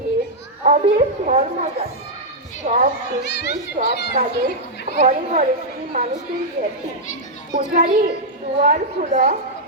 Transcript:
অভেদ ধর্ম জাতি। সব দেশে সব কাজে ঘরে ঘরে তিনি মানুষের খ্যাতি। পূজারি, দুয়ার খোল।